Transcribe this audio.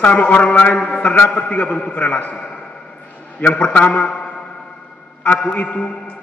Sama orang lain terdapat tiga bentuk relasi. Yang pertama, aku itu.